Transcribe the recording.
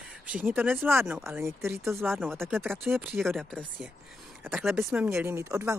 Všichni to nezvládnou, ale někteří to zvládnou. A takhle pracuje příroda prostě. A takhle bychom měli mít odvahu.